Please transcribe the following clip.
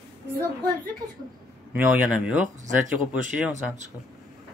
Siz olib qo'yibsiz kechqurun. Men olganim yo'q. Zaryadga qo'yib qo'yish kerak, bo'lmasam chiqib.